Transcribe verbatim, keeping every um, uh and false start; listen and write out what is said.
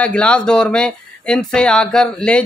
Glass door में, इनसे आकर ले।